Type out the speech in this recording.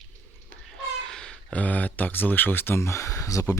Так, залишилось там запобіжник.